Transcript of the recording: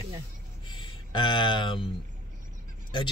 Yeah. I